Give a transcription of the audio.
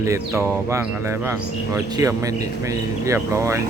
เลสต่อบ้างอะไรบ้าง รอยเชื่อมไม่เรียบร้อย